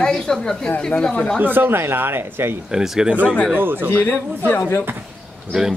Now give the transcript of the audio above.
အဲ့ဆုပ်ပြီးတော့ဖြစ်ဖြစ်ပြီးတော့မှ သူစုပ်နိုင်လားတဲ့ဆရာကြီး။ And it's getting bigger. အရေးလေးဖြစ်အောင်ပြုတ် Getting.